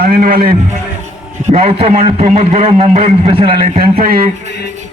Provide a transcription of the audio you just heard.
आनंदवाले गावचं माणूस प्रमोद गुरव मुंबईत स्पेशल आले, त्यांचंही.